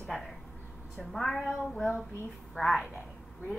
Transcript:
Together. Tomorrow will be Friday. Read